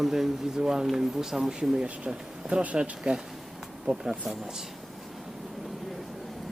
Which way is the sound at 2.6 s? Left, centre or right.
Right.